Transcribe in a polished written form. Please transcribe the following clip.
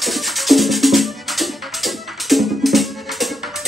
(no speech)